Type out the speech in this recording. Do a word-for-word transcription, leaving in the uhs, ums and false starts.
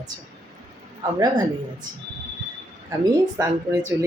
আছো। আমরা ভালোই আছি। আমি স্নান করে চলে।